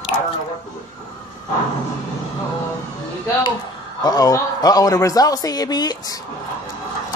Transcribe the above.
I don't know what to wish for. Uh-oh, here you go. Uh-oh. Uh-oh, the results here, bitch.